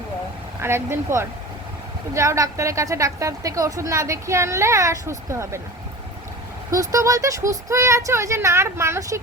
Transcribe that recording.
আর একদিন পর। তো যাও ডাক্তারের কাছে, ডাক্তার থেকে ওষুধ না দেখিয়ে আনলে আর সুস্থ হবে না। সুস্থ বলতে সুস্থই আছে, ওই যে নার মানসিক।